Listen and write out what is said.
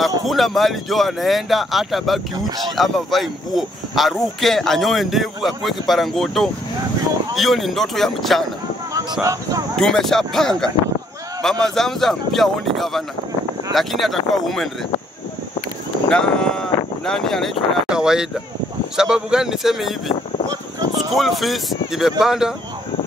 Hakuna mahali Joho anaenda hata baki uchi ama vae nguo, aruke, anyoe ndevu, akuwe kiparangoto. Hiyo ni ndoto ya mchana. Tumeshapanga. Mama Zamzam pia oni governor, lakini atakuwa women rep. Na nani anaitwa na kawaida. Sababu gani niseme hivi? School fees imepanda.